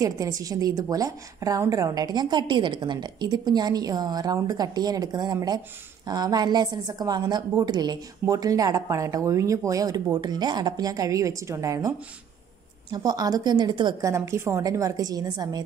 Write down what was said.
എടുത്തതിന് ശേഷം ഇതുപോലെ റൗണ്ട് റൗണ്ടായിട്ട് ഞാൻ കട്ട് ചെയ്തെടുക്കുന്നുണ്ട്. ഇതിപ്പോൾ ഞാൻ റൗണ്ട് കട്ട് ചെയ്യാൻ എടുക്കുന്നത് നമ്മുടെ വാനില എസൻസ് ഒക്കെ വാങ്ങുന്ന ബോട്ടിലില്ലേ, ബോട്ടിലിന്റെ അടപ്പാണ് കേട്ടോ. ഒഴിഞ്ഞു പോയ ഒരു ബോട്ടിലിന്റെ അടപ്പ് ഞാൻ കഴുകി വെച്ചിട്ടുണ്ടായിരുന്നു. അപ്പോൾ അതൊക്കെ ഒന്ന് എടുത്ത് വെക്കുക. നമുക്ക് ഈ ഫോണ്ടന്റ് വർക്ക് ചെയ്യുന്ന സമയത്ത്.